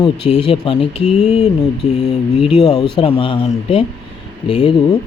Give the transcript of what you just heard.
నువ్వు చేసే పనికి నువ్వు వీడియో అవసరమా అంటే లేదు.